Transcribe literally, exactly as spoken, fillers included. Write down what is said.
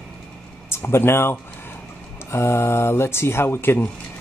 But now, uh, let's see how we can.